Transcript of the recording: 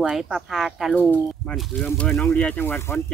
วยประภากะโล บ้านเผืออำเภอหนองเลียจังหวัดขอนแก่น